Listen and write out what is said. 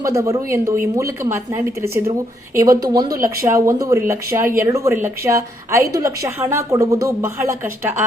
ಕುಟುಂಬದವರು ಎಂದು ಈ ಮೂಲಕ ಮಾತನಾಡಿ ತಿಳಿಸಿದರು. ಇವತ್ತು 1 ಲಕ್ಷ, 1.5 ಲಕ್ಷ, 2.5 ಲಕ್ಷ, 5 ಲಕ್ಷ ಹಣ ಕೊಡುವುದು ಬಹಳ ಕಷ್ಟ.